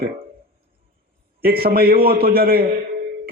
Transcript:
એક સમય એવો હતો જ્યારે.